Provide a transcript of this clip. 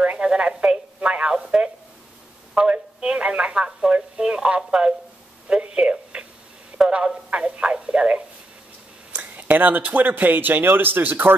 And then I based my outfit color scheme and my hat color scheme off of the shoe. So it all just kind of ties together. And on the Twitter page, I noticed there's a